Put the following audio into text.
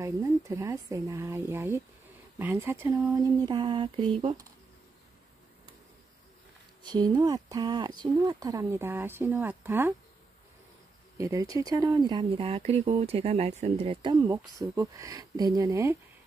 있는 드라세나 이 아이 14,000원입니다. 그리고 시누아타랍니다. 시누아타 얘들 7,000원이랍니다. 그리고 제가 말씀드렸던 목수구 내년에